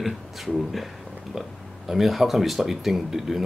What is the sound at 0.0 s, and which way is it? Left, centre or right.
Speech, centre.